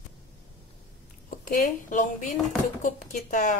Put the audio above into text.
Oke, long bean cukup kita